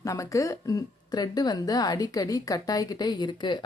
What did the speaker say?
நமக்கு த்ரெட்டு வந்து அடிக்கடி கட்டாகிக்கிட்டே இருக்குது.